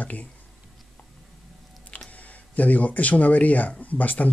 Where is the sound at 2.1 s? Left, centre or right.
Left.